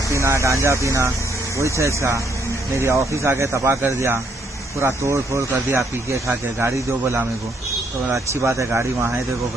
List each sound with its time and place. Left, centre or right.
0.1 s speech: right